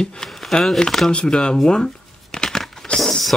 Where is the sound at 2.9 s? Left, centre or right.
Centre.